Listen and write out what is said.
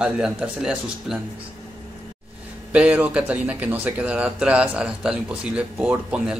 Adelantársele a sus planes. Pero Catalina, que no se quedará atrás, hará hasta lo imposible por poner